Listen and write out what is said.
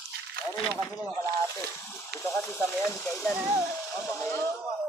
Pero yung kanila yung kalahati. Dito kasi sa mayan, kailan.